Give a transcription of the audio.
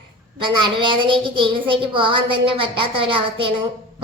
ഇപ്പം നടുവേദനയ്ക്ക് ചികിത്സയ്ക്ക് പോകാൻ തന്നെ പറ്റാത്ത ഒരവസ്ഥയാണ്.